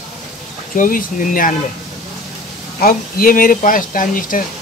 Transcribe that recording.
2499। अब ये मेरे पास ट्रांजिस्टर।